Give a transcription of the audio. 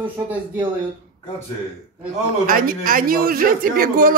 Что-то сделают. Κάτσε. Они уже тебе голову.